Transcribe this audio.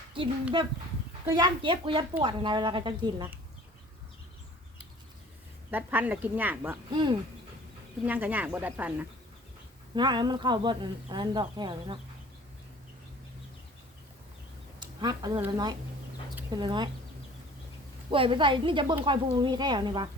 กินแบบก็ย่านเจ็บก็ย่านปวดนะเวลาก็จะกินนะ ดัดพันน่ะกินยากบ่ อืม กินหยังก็ยากบ่ดัดฟันนะ นะแล้วมันเข้าบดอันนั้นดอกแถวเลยเนาะ ฮักเอาเทื่อละน้อย เทื่อละน้อย อวยไปใส่นี่จะเบิ่งคอยผู้มีแค่นี่ปะ